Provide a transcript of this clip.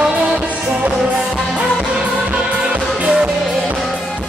It's alright.